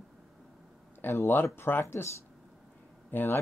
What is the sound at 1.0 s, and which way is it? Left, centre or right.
Speech, left.